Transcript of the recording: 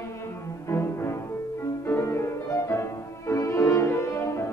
(no speech)